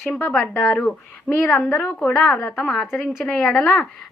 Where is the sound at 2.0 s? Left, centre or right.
Centre.